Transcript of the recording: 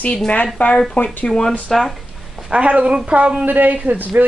Seed Madfire .21 stock. I had a little problem today because it's really